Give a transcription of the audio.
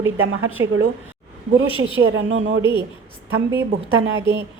ಕೂಡಿದ್ದ ಮಹರ್ಷಿಗಳು ಗುರು ಶಿಷ್ಯರನ್ನು ನೋಡಿ ಸ್ತಂಭೀಭೂತನಾಗಿ.